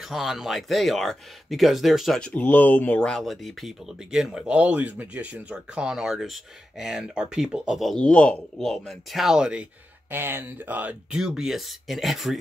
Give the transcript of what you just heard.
con like they are, because they're such low morality people to begin with. All these magicians are con artists and are people of a low, low mentality and dubious in every